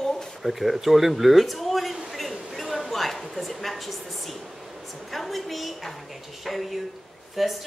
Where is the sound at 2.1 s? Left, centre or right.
Centre.